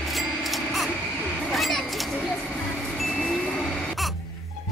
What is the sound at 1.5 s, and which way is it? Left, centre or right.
Children playing, centre.